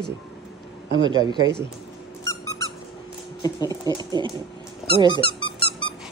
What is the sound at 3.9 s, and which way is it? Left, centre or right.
Speech, centre.